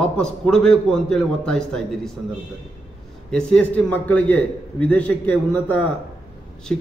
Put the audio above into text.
ವಾಪಸ್ ಕೊಡಬೇಕು ಅಂತೇಳಿ ಒತ್ತಾಯಿಸ್ತಾ ಇದ್ದೀರಿ. ಈ ಸಂದರ್ಭದಲ್ಲಿ SC ST ಮಕ್ಕಳಿಗೆ ವಿದೇಶಕ್ಕೆ ಉನ್ನತ.